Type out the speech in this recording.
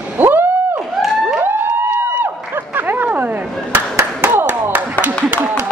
Really? Oh my God.